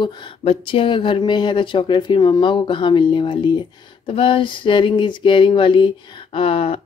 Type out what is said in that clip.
बच्चे अगर घर में है तो चॉकलेट फिर मम्मा को कहाँ मिलने वाली है। तो बस sharing is caring वाली।